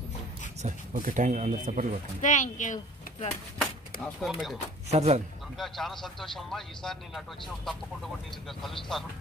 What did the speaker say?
Sir okay, thank you. అందరు సపోర్ట్లు కొట్టండి. Thank you sir. Sir sir Durga, చాలా సంతోషం అమ్మా. ఈసారి నేను అటు వచ్చినప్పుడు తప్పకుండా కూడా నేను కలుస్తాను.